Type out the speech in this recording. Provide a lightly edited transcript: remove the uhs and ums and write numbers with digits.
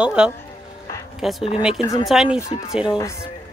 Oh well. Guess we'll be making some tiny sweet potatoes.